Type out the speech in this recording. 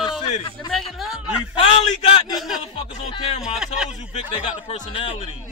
The city. We finally got these motherfuckers on camera. I told you, Vic, they got the personality.